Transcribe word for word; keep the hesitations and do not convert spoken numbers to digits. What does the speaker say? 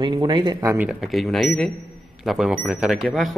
No hay ninguna I D E. Ah, mira, aquí hay una I D E. La podemos conectar aquí abajo.